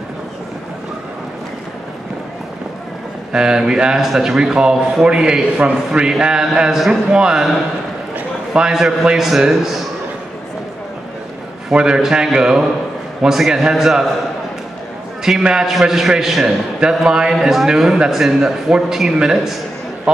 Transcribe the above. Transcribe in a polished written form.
And we ask that you recall 48 from 3. And as group 1 finds their places for their tango, once again, heads up, team match registration. Deadline is noon. That's in 14 minutes.